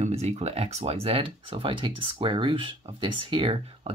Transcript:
Is equal to xyz. So if I take the square root of this here, I'll